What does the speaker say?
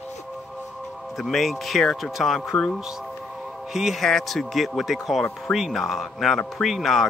The main character, Tom Cruise, he had to get what they call a pre-nog. Now, the pre-nog